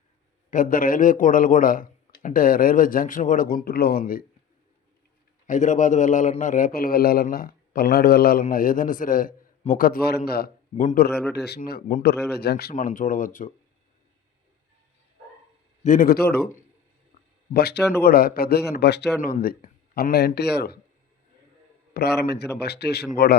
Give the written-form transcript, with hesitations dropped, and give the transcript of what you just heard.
పెద్ద రైల్వే కూడలు కూడా, అంటే రైల్వే జంక్షన్ కూడా గుంటూరులో ఉంది. హైదరాబాద్ వెళ్ళాలన్నా, రేపల్లె వెళ్ళాలన్నా, పల్నాడు వెళ్ళాలన్నా ఏదైనా సరే ముఖద్వారంగా Guntur railway station, Guntur railway junction మనం చూడవచ్చు. దీనికి తోడు బస్ స్టాండ్ కూడా పెద్దదైన బస్ స్టాండ్ ఉంది. అన్న ఎన్టీఆర్ ప్రారంభించిన బస్ స్టేషన్ కూడా.